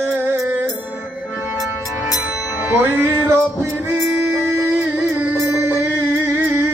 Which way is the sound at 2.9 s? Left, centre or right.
Right.